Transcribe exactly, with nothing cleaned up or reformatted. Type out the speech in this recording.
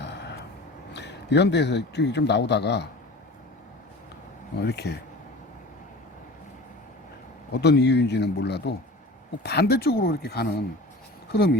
이런 데에서 좀, 좀 나오다가 어, 이렇게 어떤 이유인지는 몰라도 꼭 반대쪽으로 이렇게 가는 흐름이.